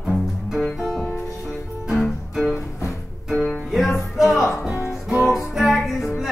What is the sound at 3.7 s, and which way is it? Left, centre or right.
Music, centre.